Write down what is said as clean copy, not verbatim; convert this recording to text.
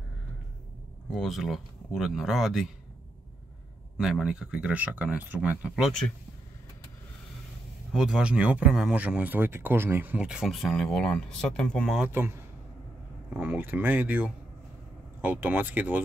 Vozilo uredno radi, nema nikakvih grešaka na instrumentnoj ploči. Od važnije opreme možemo izdvojiti kožni multifunkcionalni volan sa tempomatom, imamo multimediju, automatski.